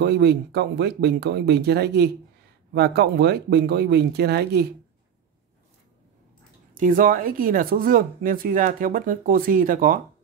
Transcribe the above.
Cộng x bình cộng với x bình cộng x bình trên 2xy và cộng với x bình cộng x bình trên 2xy. Thì do xy là số dương nên suy ra theo bất thức Cauchy ta có.